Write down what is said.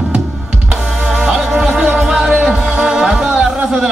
Ahora complacido, compadre, para toda la raza de la